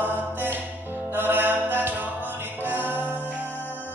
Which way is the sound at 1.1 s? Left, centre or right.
Right.